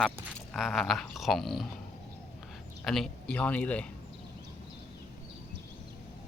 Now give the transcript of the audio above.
ครับ ของ อันนี้ยี่ห้อนี้เลย